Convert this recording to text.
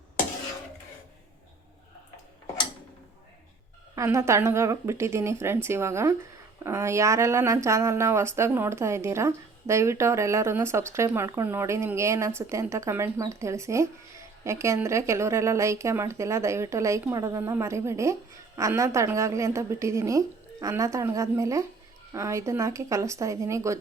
ಅನ್ನ ತಣ್ಣಗಾಗೋಕೆ ಬಿಟ್ಟಿದ್ದೀನಿ ಫ್ರೆಂಡ್ಸ್. ಇವಾಗ ಯಾರೆಲ್ಲ ನನ್ನ ಚಾನಲ್ನ ಹೊಸ್ದಾಗಿ ನೋಡ್ತಾ ಇದ್ದೀರಾ, ದಯವಿಟ್ಟು ಅವರೆಲ್ಲರೂ ಸಬ್ಸ್ಕ್ರೈಬ್ ಮಾಡ್ಕೊಂಡು ನೋಡಿ. ನಿಮ್ಗೆ ಏನು ಅನಿಸುತ್ತೆ ಅಂತ ಕಮೆಂಟ್ ಮಾಡಿ ತಿಳಿಸಿ. ಯಾಕೆಂದರೆ ಕೆಲವರೆಲ್ಲ ಲೈಕೇ ಮಾಡ್ತಿಲ್ಲ, ದಯವಿಟ್ಟು ಲೈಕ್ ಮಾಡೋದನ್ನು ಮರಿಬೇಡಿ. ಅನ್ನ ತಣ್ಣಗಾಗಲಿ ಅಂತ ಬಿಟ್ಟಿದ್ದೀನಿ. ಅನ್ನ ತಣ್ಣಗಾದ್ಮೇಲೆ ಇದನ್ನು ಹಾಕಿ ಕಲಿಸ್ತಾ ಇದ್ದೀನಿ. ಗೊಜ್ಜು.